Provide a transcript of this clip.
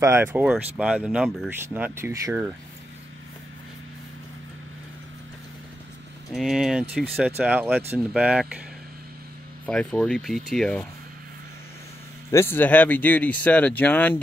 5 horse by the numbers, not too sure. And two sets of outlets in the back, 540 PTO. This is a heavy duty set of John.